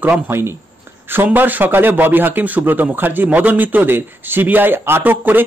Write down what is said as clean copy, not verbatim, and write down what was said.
হয়নি। সোমবার সকালে ববি হাকিম, সুব্রত মুখার্জি, মদন মিত্রদের সিবিআই আটক করে।